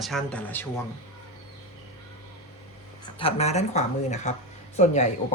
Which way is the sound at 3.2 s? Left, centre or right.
Centre.